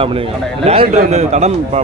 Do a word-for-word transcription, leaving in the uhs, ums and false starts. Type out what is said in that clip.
Director வந்து தடம்.